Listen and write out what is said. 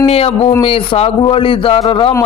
ಭೂಮಿ ಸಾಗುವಳಿದಾರರ.